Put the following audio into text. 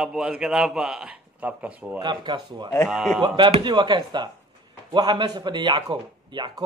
Waa iska dhaafa, qaabkaas waaye. Qaabkaas waa. Baabaji waa ka haystaa. Waxaa meesha fadhiya Yackow. Yackow.